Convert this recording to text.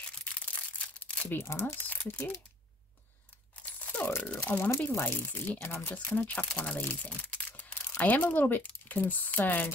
to be honest with you. So I want to be lazy and I'm just going to chuck one of these in. I am a little bit concerned